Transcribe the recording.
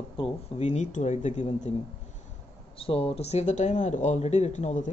Proof, we need to write the given thing. So to save the time, I had already written all the things.